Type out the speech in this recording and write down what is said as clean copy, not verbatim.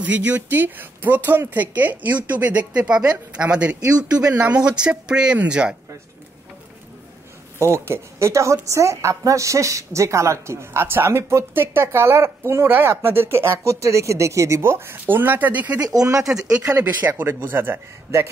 ভিডিওটি প্রথম থেকে ইউটিউবে দেখতে পাবেন। আমাদের ইউটিউবের নামও হচ্ছে প্রেম জয়। ওকে, এটা হচ্ছে আপনার শেষ যে কালারটি। আচ্ছা, আমি প্রত্যেকটা কালার পুনরায় আপনাদেরকে একত্রে রেখে দেখিয়ে দিব। ওড়নাটা দেখিয়ে দিই, ওড়নাটা এখানে বেশি অ্যাকুরেট বোঝা যায়। দেখেন।